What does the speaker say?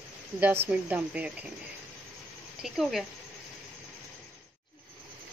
10 minute दम पे रखेंगे। ठीक हो गया।